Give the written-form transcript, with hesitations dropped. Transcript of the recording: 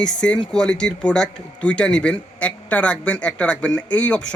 এই সেম কোয়ালিটির প্রোডাক্ট দুইটা নেবেন, একটা রাখবেন একটা রাখবেন না, এই অপশন।